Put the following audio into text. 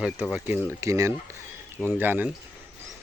হয়তো বা কিনেন এবং জানেন।